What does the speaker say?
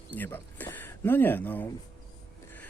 Nieba. No nie, no.